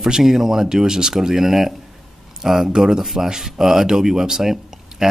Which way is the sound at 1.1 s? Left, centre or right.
Centre.